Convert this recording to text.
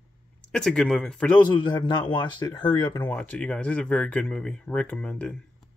It's a good movie. For those who have not watched it, hurry up and watch it, you guys. It's a very good movie. Recommended.